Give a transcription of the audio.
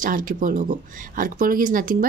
Archipelago. Archipelago is nothing but